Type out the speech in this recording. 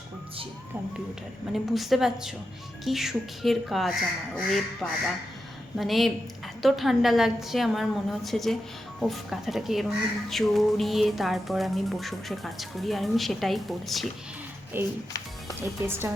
করছি কম্পিউটারে, মানে বুঝতে পারছো কি সুখের কাজ আমার। ওরে বাবা, মানে এত ঠান্ডা লাগছে, আমার মনে হচ্ছে যে ওফ, কাঁথাটাকে এরকম জড়িয়ে তারপর আমি বসে বসে কাজ করি, আর আমি সেটাই করছি। এই এই কেসটা।